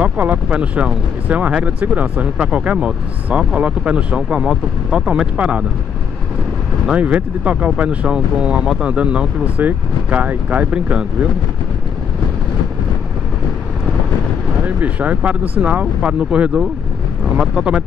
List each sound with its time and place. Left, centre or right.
0.0 s speech: centre
6.9 s speech: centre
14.6 s speech: centre